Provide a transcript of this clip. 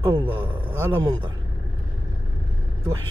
الله على منظر. توحش.